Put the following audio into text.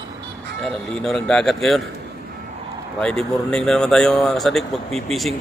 Yan, ang linaw ng dagat ngayon. Friday morning na naman tayo, mga kasadik, magpipising.